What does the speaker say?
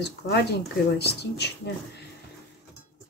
Гладенько, эластичнее.